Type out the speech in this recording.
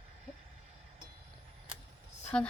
한.